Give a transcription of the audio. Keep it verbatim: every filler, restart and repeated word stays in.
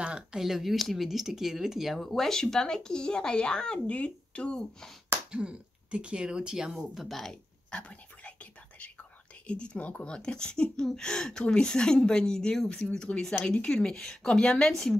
I love you, je t'ai dit, je te quiero, te amo. Ouais, je suis pas maquillée, rien du tout. Te quiero, te amo, bye bye. Abonnez-vous, likez, partagez, commentez. Et dites-moi en commentaire si vous trouvez ça une bonne idée ou si vous trouvez ça ridicule. Mais quand bien même si vous